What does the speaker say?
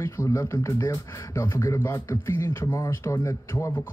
We love them to death. Don't forget about the feeding tomorrow starting at 12 o'clock.